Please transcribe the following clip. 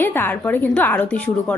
তারপরে কিন্তু আরতি শুরু করা।